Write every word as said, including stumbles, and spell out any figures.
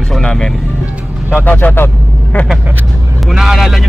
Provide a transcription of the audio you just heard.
Bunso namin. Shout out, shout out. Kung naalala nyo.